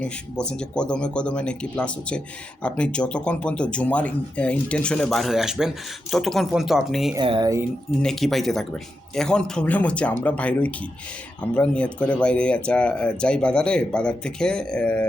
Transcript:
বলছেন যে কদমে কদমে নেকি, প্লাস হচ্ছে আপনি যতক্ষণ পর্যন্ত জুমার ইন্টেনশনে বার হয়ে আসবেন ততক্ষণ পর্যন্ত আপনি নেকি পাইতে থাকবেন। এখন প্রবলেম হচ্ছে আমরা বাইরেই কি, আমরা নিয়ত করে বাইরে আচ্ছা যাই বাজারে, বাজার থেকে।